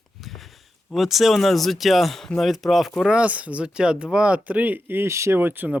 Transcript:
Оце у нас взуття на відправку раз, взуття 2, 3 і ще оцю на.